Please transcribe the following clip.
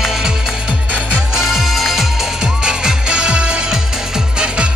(no speech)